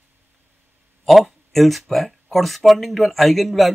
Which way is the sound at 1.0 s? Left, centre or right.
Centre.